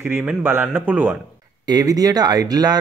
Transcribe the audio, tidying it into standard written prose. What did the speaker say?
කිරීමෙන් බලන්න පුළුවන්. ඒ විදිහට idle.